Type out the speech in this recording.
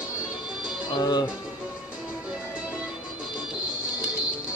เออ